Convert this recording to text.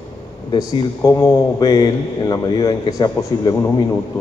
Decir cómo ve él, en la medida en que sea posible en unos minutos,